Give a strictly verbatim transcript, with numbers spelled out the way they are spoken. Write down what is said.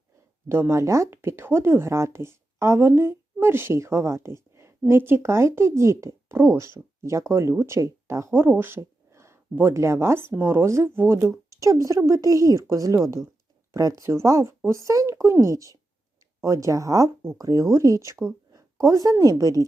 До малят підходив гратись, а вони мерщій ховатись. Не тікайте, діти, прошу, я колючий та хороший, бо для вас морозив воду, щоб зробити гірку з льоду. Працював усеньку ніч, одягав у кригу річку. Ковзани беріть.